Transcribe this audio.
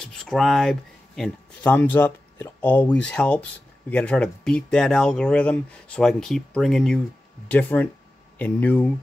Subscribe and thumbs up. It always helps. We got to try to beat that algorithm so I can keep bringing you different and new.